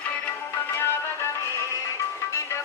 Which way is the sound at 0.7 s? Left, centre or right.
Left.